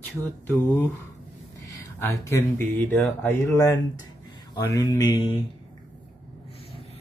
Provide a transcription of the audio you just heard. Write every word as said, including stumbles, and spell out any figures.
You too. I can be the island on me.